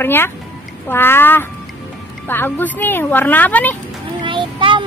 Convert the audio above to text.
Wah, bagus nih. Warna apa nih? Warna hitam.